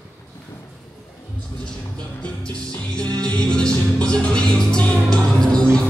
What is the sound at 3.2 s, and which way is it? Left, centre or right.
Music, centre.